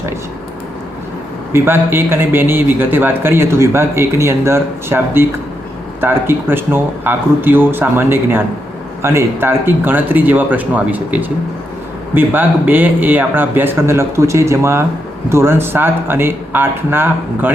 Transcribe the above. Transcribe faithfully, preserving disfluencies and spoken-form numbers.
છે. વિભાગ એક અને બેની વિગતે વાત કરીએ તો વિભાગ એકની અંદર શાબ્દિક, તાર્કિક પ્રશ્નો, આકૃતિઓ, સામાન્ય જ્ઞાન અને તાર્કિક ગણતરી જેવા પ્રશ્નો આવી શકે છે. વિભાગ બે એ આપણા અભ્યાસક્રમને લગતું છે, જેમાં ધોરણ સાત અને આઠના ગણિત.